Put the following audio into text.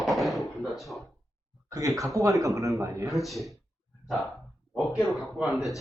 계속 간다 쳐. 그게 갖고 가니까 그러는 거 아니에요? 그렇지. 자, 어깨로 갖고 가는데.